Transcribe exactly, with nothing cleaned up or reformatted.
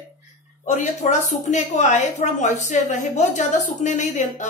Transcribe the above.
और ये थोड़ा सूखने को आए, थोड़ा मॉइस्चर रहे, बहुत ज्यादा सूखने नहीं दे।